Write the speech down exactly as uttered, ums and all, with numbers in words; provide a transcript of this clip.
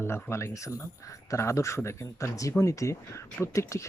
আলাইহি সাল্লাম, তার আদর্শ দেখেন, তার জীবনীতে প্রত্যেকটি।